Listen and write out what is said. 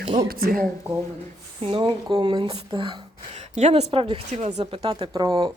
Хлопці. No comments. No comments, да. Я насправді хотіла запитати про